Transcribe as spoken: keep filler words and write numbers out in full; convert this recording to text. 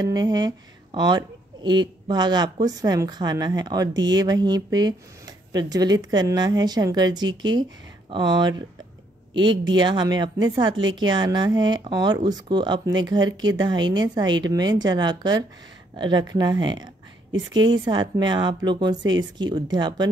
करने हैं और एक भाग आपको स्वयं खाना है और दिए वहीं पे प्रज्वलित करना है शंकर जी के। और एक दिया हमें अपने साथ लेके आना है और उसको अपने घर के दाहिने साइड में जलाकर रखना है। इसके ही साथ मैं आप लोगों से इसकी उद्यापन।